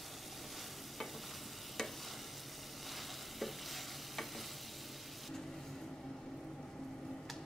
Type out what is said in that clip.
(no speech)